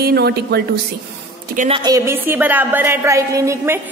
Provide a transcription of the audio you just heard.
Not equal to C, ठीक है ना। A B C बराबर है ट्राइक्लिनिक में।